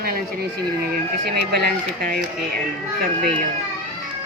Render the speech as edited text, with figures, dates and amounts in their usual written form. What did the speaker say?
Na lang sinisingil ngayon kasi may balance tayo kay ano, surveyor.